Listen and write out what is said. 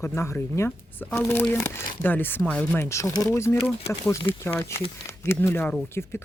1 гривня з алоє. Далі смайл меншого розміру, також дитячий, від 0 років.